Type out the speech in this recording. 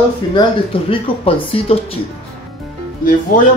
Final de estos ricos pancitos chinos. Les voy a